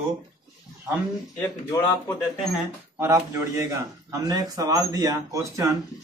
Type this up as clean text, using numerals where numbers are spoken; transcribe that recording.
हम एक जोड़ा आपको देते हैं और आप जोड़िएगा। हमने एक सवाल दिया, क्वेश्चन।